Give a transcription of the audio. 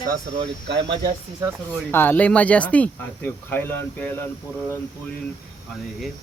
सासरवाडीत काय मजा असते सासरवाडीत. हा, लय मजा असती. हा, ते खायला आणि प्यायला आणि पुरण पोळीन आणि हे.